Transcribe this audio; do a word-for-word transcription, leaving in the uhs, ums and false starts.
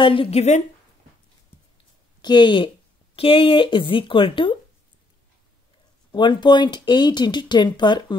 Value given K A. K A is equal to one point eight into ten power.